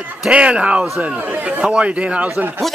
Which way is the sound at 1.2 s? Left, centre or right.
Right.